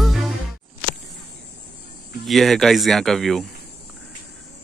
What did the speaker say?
ये है गाइस यहाँ का व्यू।